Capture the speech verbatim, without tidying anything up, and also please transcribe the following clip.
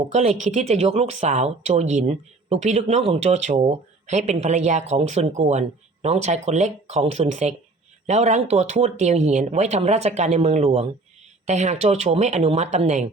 ก็เลยคิดที่จะยกลูกสาวโจหยิน ลูกพี่ลูกน้องของโจโฉให้เป็นภรรยาของซุนกวน น้องชายคนเล็กของซุนเซ็ก แล้วรั้งตัวทูตเตียวเหียนไว้ทำราชการในเมืองหลวง แต่หากโจโฉไม่อนุมัติตำแหน่ง